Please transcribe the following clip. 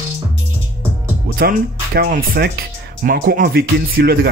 Ou tann? 45, Manko an Viking si le.